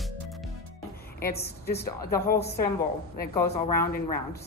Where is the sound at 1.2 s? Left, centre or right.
Left.